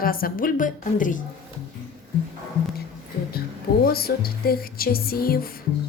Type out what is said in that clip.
Тараса Бульби Андрій. Тут посуд тих часів.